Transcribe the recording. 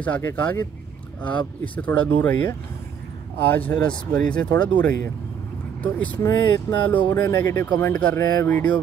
आके कहा कि आप इससे थोड़ा दूर रहिए, आज रसभरी से थोड़ा दूर रहिए। तो इसमें इतना लोगों ने नेगेटिव कमेंट कर रहे हैं, वीडियो।